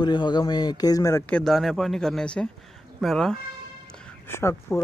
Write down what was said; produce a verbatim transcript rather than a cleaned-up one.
पूरी होगा। मैं केज में रख के दाने पानी करने से मेरा शौक पूरा।